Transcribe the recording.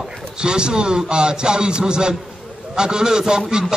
学术教育出身，啊，阁热衷运动。